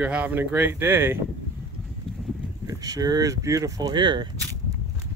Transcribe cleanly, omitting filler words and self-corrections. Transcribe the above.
You're having a great day. It sure is beautiful here.